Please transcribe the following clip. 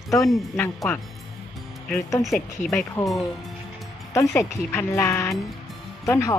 ต้นนางกวัก หรือต้นเศรษฐีใบโพ ต้นเศรษฐีพันล้าน ต้นหอ